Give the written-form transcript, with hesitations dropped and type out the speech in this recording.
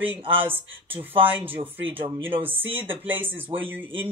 Us to find your freedom. See the places where you in.